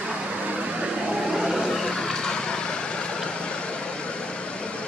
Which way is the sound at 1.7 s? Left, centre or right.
Centre.